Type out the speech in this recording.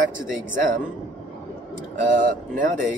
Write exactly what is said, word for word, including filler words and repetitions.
Back to the exam. Uh, nowadays.